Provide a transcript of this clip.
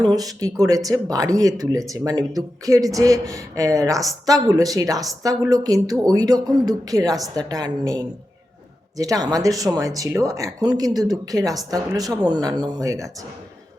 মানুষ কী করেছে, বাড়িয়ে তুলেছে। মানে দুঃখের যে রাস্তাগুলো, সেই রাস্তাগুলো কিন্তু ওই রকম দুঃখের রাস্তাটা আর নেই যেটা আমাদের সময় ছিল। এখন কিন্তু দুঃখের রাস্তাগুলো সব অন্যান্য হয়ে গেছে।